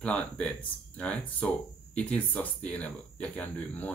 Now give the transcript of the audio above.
plant beds, right? So it is sustainable. You can do it month.